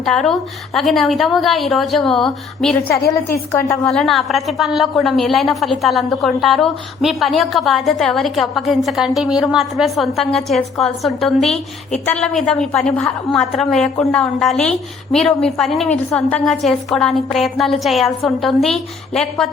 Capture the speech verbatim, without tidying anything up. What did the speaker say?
ఉంటారు. తగిన విధముగా ఈరోజు మీరు చర్యలు తీసుకోవటం వలన ప్రతి పనిలో కూడా మేలైన ఫలితాలు అందుకుంటారు. మీ పని యొక్క బాధ్యత ఎవరికి అప్పగించకండి. మీరు మాత్రమే సొంతంగా చేసుకోవాల్సి ఉంటుంది. ఇతరుల మీద మీ పని భారం మాత్రం వేయకుండా ఉండాలి. మీరు మీ పనిని మీరు సొంతంగా చేసుకోవడానికి ప్రయత్నాలు చేయాల్సి ఉంటుంది. లేకపోతే.